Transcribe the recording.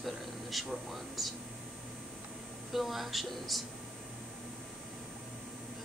Better than the short ones for the lashes.